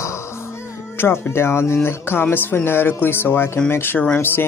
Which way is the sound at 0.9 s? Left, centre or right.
Left.